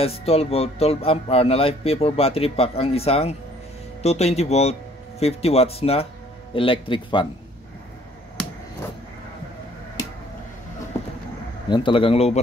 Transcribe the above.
12 volt 12 amp hour na LiFePO4 battery pack ang isang 220 volt 50 watts na electric fan. Yan, talagang low.